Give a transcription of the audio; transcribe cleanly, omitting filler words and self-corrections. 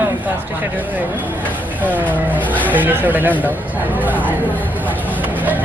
First schedule കഴിഞ്ഞു. Release ഉടനെ ഉണ്ടാവും.